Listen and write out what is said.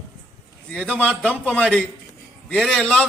ಇದು ಮಾಡಿ ಡಂಪ್ ಮಾಡಿ ಬೇರೆ ಎಲ್ಲ.